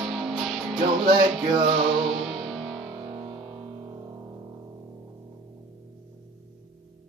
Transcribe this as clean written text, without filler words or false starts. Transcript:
Don't let go.